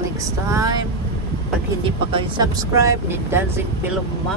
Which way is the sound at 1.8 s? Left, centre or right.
Centre.